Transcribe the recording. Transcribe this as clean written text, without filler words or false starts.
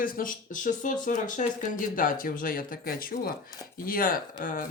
Приблизно 646 кандидатів, вже я таке чула, є.